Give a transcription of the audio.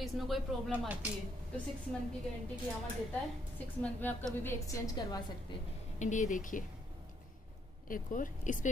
इसमें कोई प्रॉब्लम आती है तो 6 मंथ की गारंटी कियामा देता है। 6 मंथ में आप कभी भी एक्सचेंज करवा सकते हैं। एंड ये देखिए एक और, इस पर।